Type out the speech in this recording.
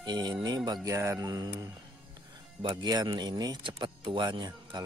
Ini bagian ini cepat tuanya.